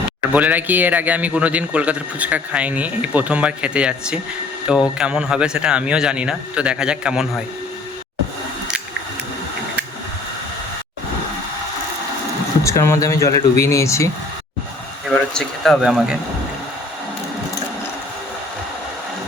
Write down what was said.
আর বলে রাখি, এর আগে আমি কোনোদিন কলকাতার ফুচকা খাইনি, এই প্রথমবার খেতে যাচ্ছি। তো কেমন হবে সেটা আমিও জানি না, তো দেখা যাক কেমন হয়। ফুচকার মধ্যে আমি জলে ডুবিয়ে নিয়েছি, এবার হচ্ছে খেতে হবে আমাকে।